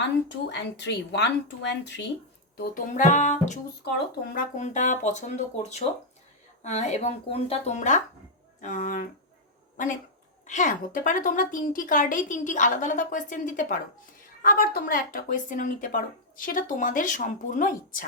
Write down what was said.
1, 2 and 3, 1, 2 and 3। তো তোমরা choose করো তোমরা কোনটা পছন্দ করছো এবং কোনটা তোমরা মানে হ্যাঁ, হতে পারে তোমরা তিনটি কার্ডেই তিনটি আলাদা আলাদা কোয়েশ্চেন দিতে পারো, আবার তোমরা একটা কোয়েশ্চেনও নিতে পারো, সেটা তোমাদের সম্পূর্ণ ইচ্ছা।